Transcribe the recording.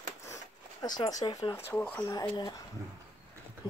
That's not safe enough to walk on that, is it?